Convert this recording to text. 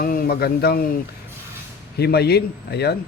Magandang himayin. Ayan.